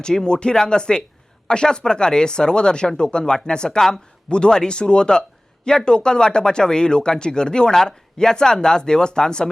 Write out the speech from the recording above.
मोठी रांग असते. अशाच प्रकारे सर्वदर्शन टोकन वाटण्याचं काम बुधवारी सुरू होतं. या टोकन वाटपाच्या वेळी लोकांची गर्दी होणार याचा अंदाज देवस्थान समिती.